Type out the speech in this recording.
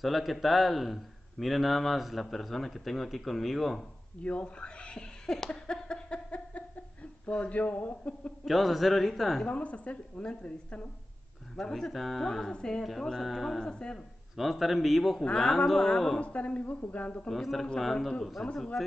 Hola, ¿qué tal? Miren nada más la persona que tengo aquí conmigo. Yo. Pues yo. ¿Qué vamos a hacer ahorita? ¿Qué vamos a hacer? Una entrevista, ¿no? Una entrevista. ¿Qué vamos a hacer? ¿Qué vamos a hacer? Pues vamos a estar en vivo jugando. Vamos a estar en vivo jugando. ¿Con quién Vamos a estar jugando? Pues, vamos a jugar.